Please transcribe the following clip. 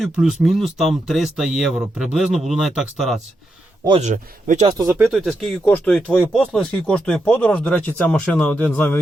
Плюс-мінус там 300 євро. Приблизно буду навіть так старатися. Отже, ви часто запитуєте, скільки коштують твої послуги, скільки коштує подорож. До речі, ця машина один з.